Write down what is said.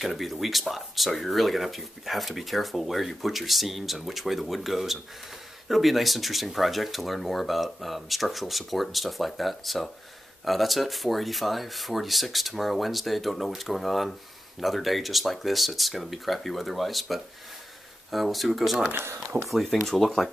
Going to be the weak spot. So you're really going to have to be careful where you put your seams and which way the wood goes. And it'll be a nice, interesting project to learn more about structural support and stuff like that. So that's it, 485, 486 tomorrow, Wednesday. Don't know what's going on. Another day just like this. It's going to be crappy weather-wise, but we'll see what goes on. Hopefully things will look like